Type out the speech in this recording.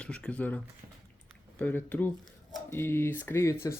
Трошки зараз перетру і скрию це.